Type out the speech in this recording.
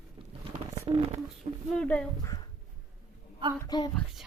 Sanırım burada yok. Arkaya bakacağım.